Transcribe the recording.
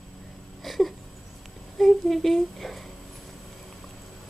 Hi, baby.